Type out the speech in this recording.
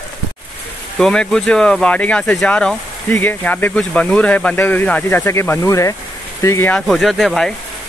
तो मैं कुछ बाड़े के यहाँ से जा रहा हूँ, ठीक है। यहाँ पे कुछ बनूर है, बंदे हुए नाची चाचा के बनूर है, ठीक है। यहाँ खोजते हैं भाई।